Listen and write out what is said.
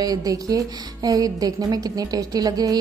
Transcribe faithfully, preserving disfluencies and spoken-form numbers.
देखिए देखने में कितनी टेस्टी लग रही है।